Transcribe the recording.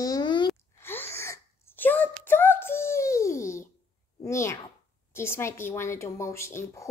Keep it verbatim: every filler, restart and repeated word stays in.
Your doggy! Now, this might be one of the most important.